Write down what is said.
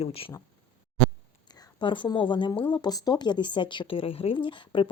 Включно. Парфумоване мило по 154 гривні при.